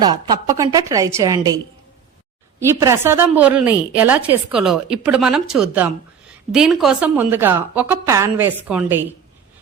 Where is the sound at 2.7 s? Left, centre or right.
Centre.